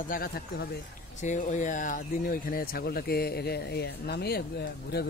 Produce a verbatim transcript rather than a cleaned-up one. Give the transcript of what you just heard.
জায়গা থাকতে হবে, সে ওই দিনে ওইখানে ছাগলটাকে নামিয়ে ঘুরে।